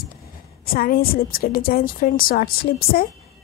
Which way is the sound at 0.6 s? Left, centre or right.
Left.